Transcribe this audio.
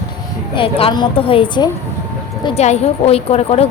তার মতো হয়েছে। তো যাই হোক, ওই করে করে।